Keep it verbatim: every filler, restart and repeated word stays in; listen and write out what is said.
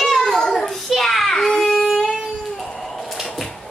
五下。